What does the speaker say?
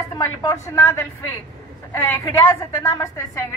Λοιπόν, συνάδελφοι, χρειάζεται να είμαστε σε